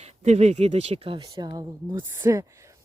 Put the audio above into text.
Диви, який дочекався Аллу. Ну це.